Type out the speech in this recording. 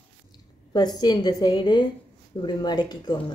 First இந்த side இப்படி மடக்கிக்கோங்க.